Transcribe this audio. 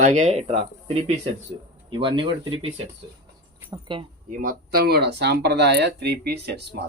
అలాగే ఇట్లా three piece sets, ఇవన్నీ కూడా three piece sets. ఈ మొత్తం కూడా సాంప్రదాయ three piece sets మాత్రం.